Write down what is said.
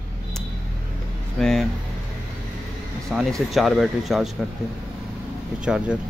इसमें आसानी से 4 बैटरी चार्ज करते हैं ये चार्जर।